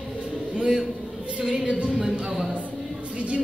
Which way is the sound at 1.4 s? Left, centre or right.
Centre.